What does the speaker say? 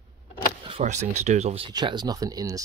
First thing to do is obviously check there's nothing in the